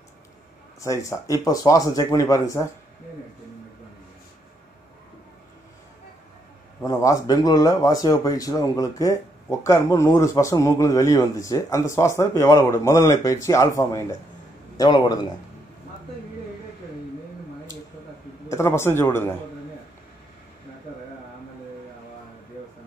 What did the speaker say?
சரி சார், இப்போ சுவாசம் செக் பண்ணி பாருங்கள் சார். இப்போ நான் பெங்களூரில் வாசியோக பயிற்சியில் உங்களுக்கு உட்காரும்போது 100% மூக்குலேருந்து வெளியே வந்துச்சு. அந்த சுவாசத்தை இப்போ எவ்வளோ ஓடுது? முதல் நிலை பயிற்சி ஆல்ஃபா மைண்டு எவ்வளோ ஓடுதுங்க? எத்தனை பர்சன்டேஜ் ஓடுதுங்க?